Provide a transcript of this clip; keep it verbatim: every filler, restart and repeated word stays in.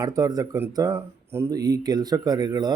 ಮಾಡ್ತಾ ಇರ್ತಕ್ಕಂಥ ಒಂದು ಈ ಕೆಲಸ ಕಾರ್ಯಗಳ.